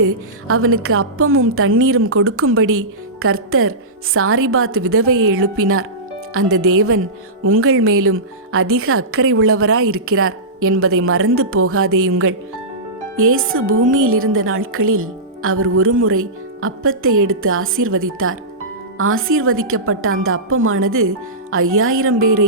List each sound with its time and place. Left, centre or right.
0.0 s a woman's voice: right